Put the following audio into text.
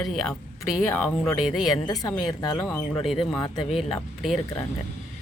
அப்படியே அவங்களோட இது எந்த சமயம் இருந்தாலும் அவங்களோட இது மாற்றவே இல்லை, அப்படியே இருக்கிறாங்க.